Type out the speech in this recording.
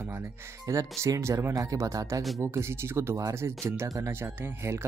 सामान है। इधर सेंट जर्मन आके बताता है कि वो किसी चीज़ को दोबारा से जिंदा करना चाहते हैं, हेल का।